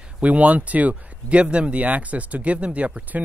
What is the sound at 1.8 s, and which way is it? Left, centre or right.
Speech, right.